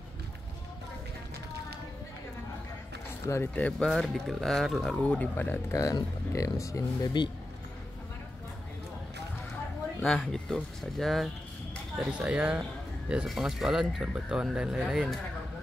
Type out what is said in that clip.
Setelah ditebar, digelar, lalu dipadatkan pakai mesin baby. Nah, gitu saja dari saya, jasa pengaspalan, cor beton, dan lain-lain.